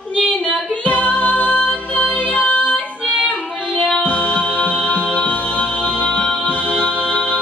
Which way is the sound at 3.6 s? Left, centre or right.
Left.